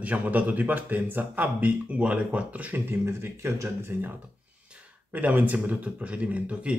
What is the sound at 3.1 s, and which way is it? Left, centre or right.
Speech, right.